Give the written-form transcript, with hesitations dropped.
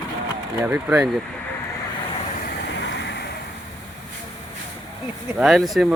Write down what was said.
నీ అభిప్రాయం చెప్పు. రాయలసీమ.